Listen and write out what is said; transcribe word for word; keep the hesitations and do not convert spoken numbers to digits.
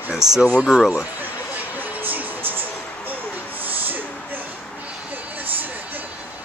And Silver Gorilla.